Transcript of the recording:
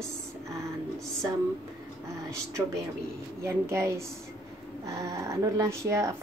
And some strawberry. Yan guys. Ano lang siya.